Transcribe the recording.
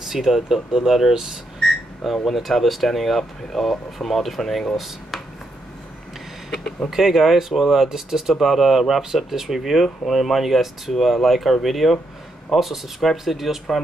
See the letters when the tablet is standing up from all different angles. Okay guys, well this just about wraps up this review. I want to remind you guys to like our video. Also subscribe to the DealsPrime.